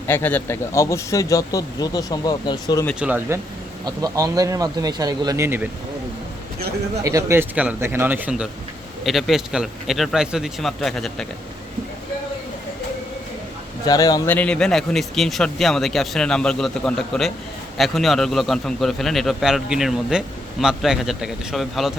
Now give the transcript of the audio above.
1000 টাকা। অবশ্যই যত দ্রুত সম্ভব আপনারা শোরুমে চলে আসবেন অথবা অনলাইনের মাধ্যমে এই শাড়িগুলো নিয়ে নেবেন। এটা পেস্ট কালার, দেখেন অনেক সুন্দর। এটা পেস্ট কালার, এটার প্রাইসও দিচ্ছি মাত্র 1000 টাকা। যারা অনলাইনে নেবেন এখন স্ক্রিনশট দিয়ে আমাদের ক্যাপশনের নাম্বারগুলোতে কন্ট্যাক্ট করে এখনই অর্ডারগুলো কনফার্ম করে ফেলেন। এটা প্যারট গ্রিনের মধ্যে মাত্র 1000 টাকা। তো সবাই ভালো থাকবেন।